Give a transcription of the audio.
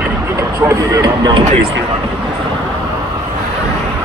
Trouble that I'm not wasting.